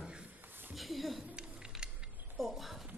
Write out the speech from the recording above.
Oh.